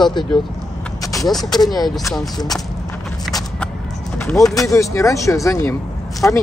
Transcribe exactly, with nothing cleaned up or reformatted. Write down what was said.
Идет. Я сохраняю дистанцию. Но двигаюсь не раньше за ним.